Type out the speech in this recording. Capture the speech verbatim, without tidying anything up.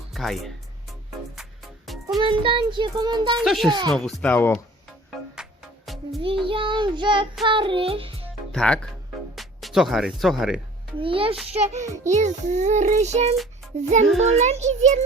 Kaj. Komendancie, komendancie! Co się znowu stało? Widziałem, że Harry Tak? Co Harry, co Harry? Jeszcze jest z Rysiem, Zębolem i z jedną.